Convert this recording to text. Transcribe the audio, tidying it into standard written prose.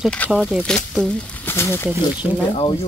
Cho để bé bự. Giờ thì được chỉ lấy.